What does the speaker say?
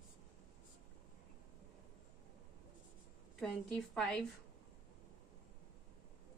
25.